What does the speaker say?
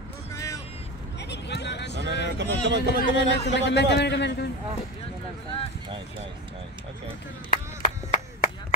No, no, no, come on, come on, come on, come on, come on, come on, come on, come on, come on. Nice, nice, nice. Okay.